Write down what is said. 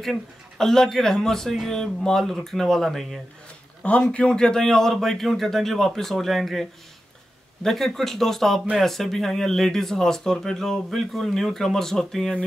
लेकिन अल्लाह की रहमत से ये माल रुकने वाला नहीं है। हम क्यों कहते हैं और भाई क्यों कहते हैं कि वापस हो जाएंगे? देखिए कुछ दोस्त आप में ऐसे भी हैं या लेडीज़ ख़ास तौर पे जो बिल्कुल न्यू कमर्स होती हैं।